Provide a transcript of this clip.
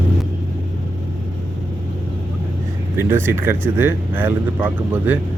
Window seat கிடச்சிது. மேலேருந்து பார்க்கும்போது.